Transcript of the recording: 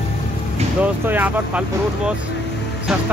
दोस्तों यहाँ पर फल फ्रूट बहुत सस्ता।